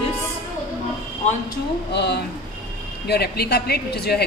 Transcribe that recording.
This onto your replica plate, which is your